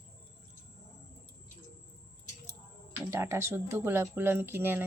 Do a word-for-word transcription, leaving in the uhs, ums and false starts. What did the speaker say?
Data শুদ্ধ গোলাপগুলো আমি কিনে এনে।